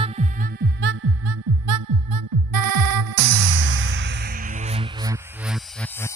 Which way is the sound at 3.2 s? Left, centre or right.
Right.